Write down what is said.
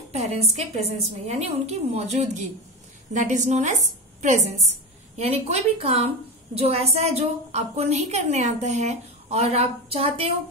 Parents के presence में, यानी उनकी मौजूदगी, that is known as presence. यानी कोई भी काम जो ऐसा है जो आपको नहीं करने आता है और आप चाहते हो।